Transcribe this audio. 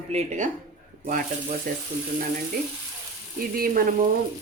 కంప్లీట్గా వాటర్ పోసేసుకుంటున్నానండి. ఇది మనము